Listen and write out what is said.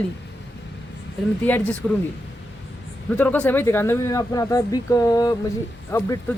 तर मी ती ॲडजस्ट करून घेईल. मित्रांनो, कसं आहे माहिती आहे का, नवीन आपण आता बिक म्हणजे अपडेट तर.